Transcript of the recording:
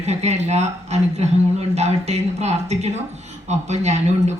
ഒക്കെ എല്ലാ അനുഗ്രഹങ്ങളും ഉണ്ടാവട്ടെ എന്ന് പ്രാർത്ഥിക്കണം. ഒപ്പം ഞാനും ഉണ്ട്.